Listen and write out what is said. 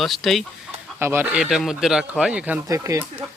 10টাই আবার এটার মধ্যে রাখা হয়। এখান থেকে।